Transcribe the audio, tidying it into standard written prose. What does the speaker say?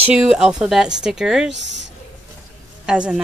Two alphabet stickers as a